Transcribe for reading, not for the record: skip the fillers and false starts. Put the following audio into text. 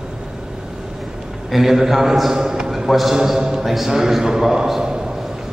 Any other comments, questions? Thanks, sir. No problems.